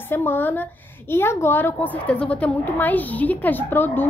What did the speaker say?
Semana. E agora eu com certeza vou ter muito mais dicas de produtos.